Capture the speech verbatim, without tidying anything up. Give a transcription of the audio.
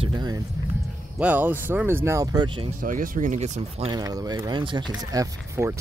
Are dying. Well, the storm is now approaching, so I guess we're gonna get some flying out of the way. Ryan's got his F fourteen.